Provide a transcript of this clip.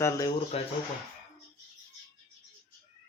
चाललंय उरकायचं हो का.